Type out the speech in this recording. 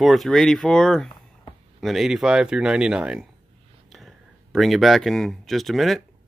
4 through 84, and then 85 through 99. Bring you back in just a minute.